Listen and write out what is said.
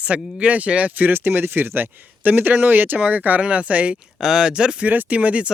सगळ्या शेळ्या फिरस्तीमध्ये फिरताय. तर मित्रांनो, याच्या मागे कारण असं आहे, जर फिरस्तीमध्ये.